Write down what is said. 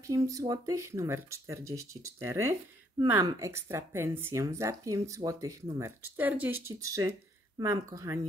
5 zł, numer 44. Mam ekstra pensję za 5 zł, numer 43. Mam, kochani,